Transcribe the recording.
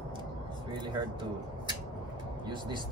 It's really hard to use this.